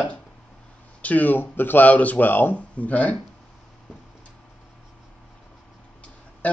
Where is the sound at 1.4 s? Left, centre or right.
Left.